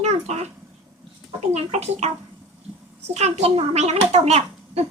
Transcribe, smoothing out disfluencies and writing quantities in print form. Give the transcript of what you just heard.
น้องจ๋า บ่เป็นหยัง ค่อยพลิกเอา ขี้คร้านเปลี่ยนหม้อใหม่แล้ว มันได้ต้มแล้ว